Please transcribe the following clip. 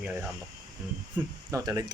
มีอะไรทำหรอกนอกจากเล่น